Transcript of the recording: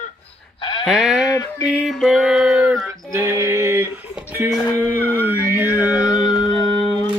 Happy birthday to you.